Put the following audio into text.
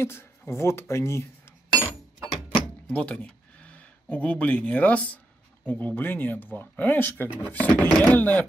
Вот они. Вот они. Углубление раз, углубление два. Понимаешь, как бы все гениальное.